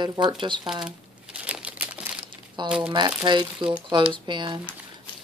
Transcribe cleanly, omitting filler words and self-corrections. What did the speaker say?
Worked just fine. It's on a little matte page with a little clothespin.